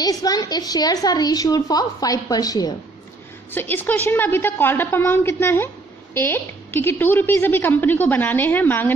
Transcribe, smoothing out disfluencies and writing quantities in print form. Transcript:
Case 1, if shares are reissued for 5 per share. So इस question में अभी तक called up amount कितना है? 8, क्योंकि 2 रुपीज अभी कंपनी को बनाने हैं, मांगने।